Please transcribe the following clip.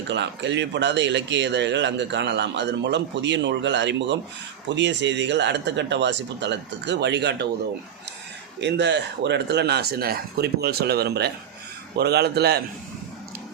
இருக்கலாம். கேள்விப்படாத இலக்கிய இதழ்கள் அங்கு காணலாம். அதன் மூலம் புதிய நூல்கள் அறிமுகம், புதிய செய்திகள் அடுத்த கட்ட வாசிப்பு தளத்துக்கு வழிகாட்ட உதவும். இந்த ஒரு இடத்துல நான் சின்ன குறிப்புகள் சொல்ல விரும்புகிறேன். ஒரு காலத்தில்.